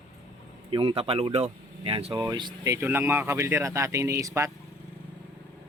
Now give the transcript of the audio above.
Yung tapaludo. Yan, so stay tuned lang mga kawilder at ating ni-spot.